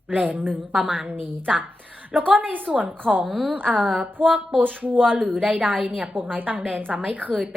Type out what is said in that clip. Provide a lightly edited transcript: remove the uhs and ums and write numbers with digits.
แรงหนึ่งประมาณนี้จ้ะ แล้วก็ในส่วนของพวกโบรชัวร์หรือใดๆเนี่ยปลวกน้อยต่างแดนจะไม่เคย